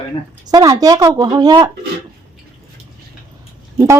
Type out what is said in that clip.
Xab nas ces qau kuv haus thiab. Ntau.